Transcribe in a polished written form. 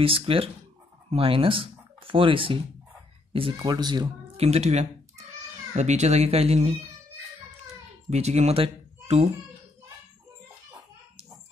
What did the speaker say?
B square minus 4ac is equal to 0. किमती ठेवूया. आता बीच्या जागी काय लिहीन मी? बीची किंमत आहे टू.